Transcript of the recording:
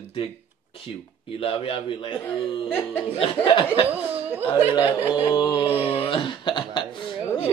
Dick cute. You know what I mean? I be like, ooh. I be like, ooh. Right.